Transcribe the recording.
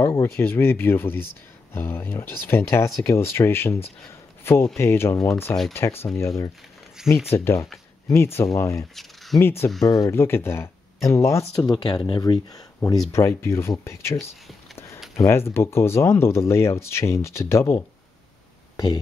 Artwork here is really beautiful. These, just fantastic illustrations. Full page on one side, text on the other. Meets a duck, meets a lion, meets a bird. Look at that. And lots to look at in every one of these bright, beautiful pictures. Now, as the book goes on, though, the layouts change to double page.